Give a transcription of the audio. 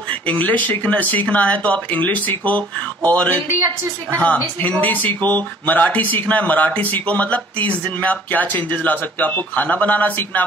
English सीखना है तो आप इंग्लिश सीखो, और हिंदी अच्छी सीखना, हाँ हिंदी सीखो, मराठी सीखना है मराठी सीखो। मतलब 30 दिन में आप क्या चेंजेस ला सकते हो। आपको खाना बनाना सीखना है।